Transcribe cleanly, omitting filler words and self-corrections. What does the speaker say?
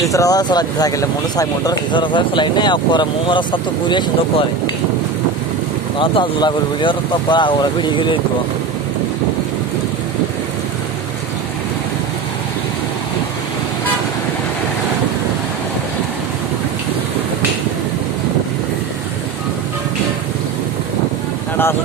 Fisor rasta solai di tákile motor fisor rasta solai ne, ekkore mumor rasta to guri asé করে। Tuáñra to azula gori buli ar to kora agora biri gele dibo. Eçé asé